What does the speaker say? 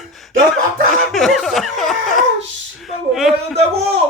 나 밥 다 먹었어. 씨발 먹어야 된다고.